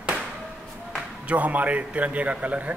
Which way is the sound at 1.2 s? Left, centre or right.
Right.